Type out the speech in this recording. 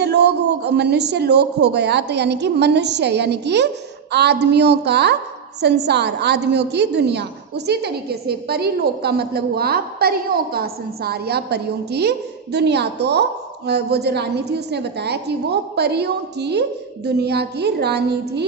लोक हो गया तो यानी कि मनुष्य यानी कि आदमियों का संसार, आदमियों की दुनिया। उसी तरीके से परिलोक का मतलब हुआ परियों का संसार या परियों की दुनिया। तो वो जो रानी थी उसने बताया कि वो परियों की दुनिया की रानी थी।